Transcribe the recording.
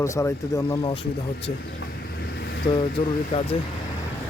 ছাড়া ইত্যাদি অন্যান্য অসুবিধা হচ্ছে। তো জরুরি কাজে।